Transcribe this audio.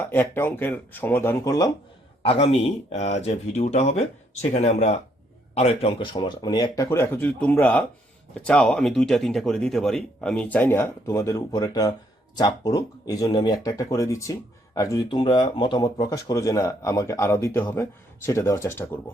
একটা অঙ্কের সমাধান করলাম। আগামী যে ভিডিওটা হবে সেখানে আমরা আরও একটা অঙ্কের সমাধান, মানে একটা করে। এখন যদি তোমরা চাও আমি দুইটা তিনটা করে দিতে পারি, আমি চাই না তোমাদের উপর একটা চাপ পড়ুক, এই জন্য আমি একটা একটা করে দিচ্ছি। আর যদি তোমরা মতামত প্রকাশ করো যে না আমাকে আরও দিতে হবে, সেটা দেওয়ার চেষ্টা করব।